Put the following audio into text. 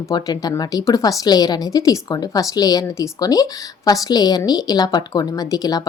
Important అనమాట. ఇప్పుడు first layer అనేది తీసుకోండి. ఫస్ట్ లేయర్ని తీసుకొని ఫస్ట్ లేయర్ని ఇలా పట్టుకోండి, మధ్యకి ఇలా.